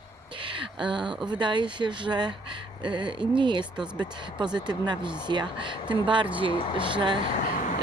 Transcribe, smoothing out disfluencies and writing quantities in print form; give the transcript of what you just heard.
Wydaje się, że nie jest to zbyt pozytywna wizja, tym bardziej, że